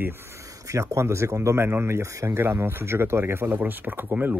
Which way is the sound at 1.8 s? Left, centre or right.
Right.